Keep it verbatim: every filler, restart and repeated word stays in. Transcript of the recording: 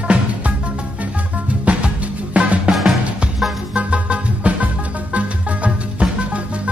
(no speech)